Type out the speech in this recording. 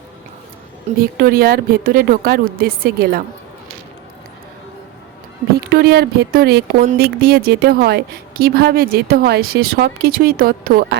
ভিক্টোরিয়ার ভেতরে ঢোকার উদ্দেশ্যে গেলাম। ভিক্টোরিয়ার ভেতরে কোন দিক দিয়ে যেতে হয়, কিভাবে যেতে হয়, সে সব কিছুই তথ্য।